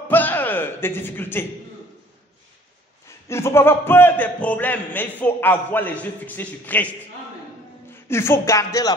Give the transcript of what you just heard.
Peur des difficultés. Il ne faut pas avoir peur des problèmes, mais il faut avoir les yeux fixés sur Christ. Il faut garder la